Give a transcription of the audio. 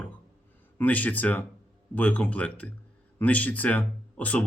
Нищаться боєкомплекти, нищиться особовий.